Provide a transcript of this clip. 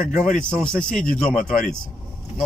Как говорится, у соседей дома творится.